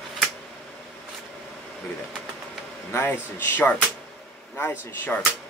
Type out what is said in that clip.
Look at that. Nice and sharp. Nice and sharp.